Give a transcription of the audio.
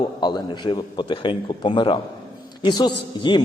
Але не жив, потихеньку помирав. Ісус їм.